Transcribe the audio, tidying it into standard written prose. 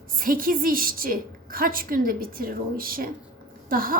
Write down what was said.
8 işçi kaç günde bitirir o işi? Daha